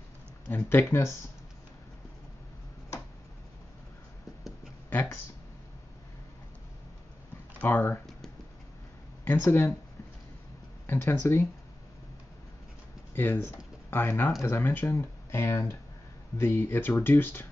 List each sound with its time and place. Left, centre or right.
0.5 s speech: left
7.6 s speech: left
9.2 s speech: left
10.9 s speech: left
13.1 s speech: left